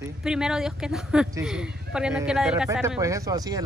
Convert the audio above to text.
Primero Dios que no. Sí, sí. Porque no quiero adelgazarme. De repente, pues eso así.